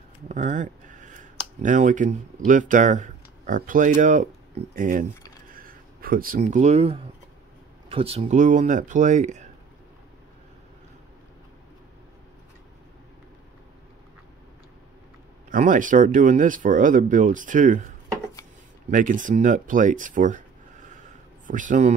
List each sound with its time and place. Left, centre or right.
0.3 s speech: right
15.5 s speech: right
21.5 s speech: right